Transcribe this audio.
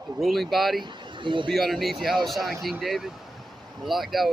The ruling body who will be underneath Yahawashi and King David. Malak.